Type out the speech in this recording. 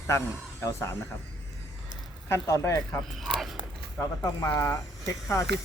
ตั้ง L3 นะครับ ขั้นตอนแรกครับ เราก็ต้องมาเช็คค่าที่